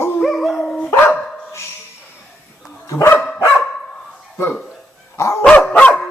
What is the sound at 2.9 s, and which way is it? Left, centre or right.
Dog, left.